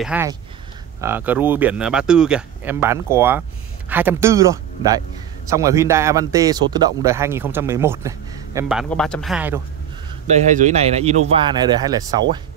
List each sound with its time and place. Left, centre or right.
0.0 s speech: centre
10.2 s speech: centre